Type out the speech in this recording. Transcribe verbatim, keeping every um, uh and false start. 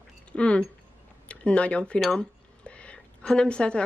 Mm, nagyon finom. Ha nem szereted,